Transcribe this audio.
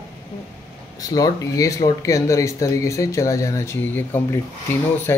Slot ये slot के अंदर इस तरीके से चला जाना चाहिए। ये कंप्लीट तीनों साइड।